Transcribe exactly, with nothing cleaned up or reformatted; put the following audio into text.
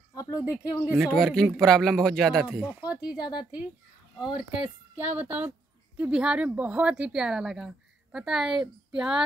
आप लोग देखे होंगे नेटवर्किंग प्रॉब्लम बहुत ज़्यादा थी, बहुत ही ज़्यादा थी। और कैस क्या बताऊँ कि बिहार में बहुत ही प्यारा लगा। पता है प्यार।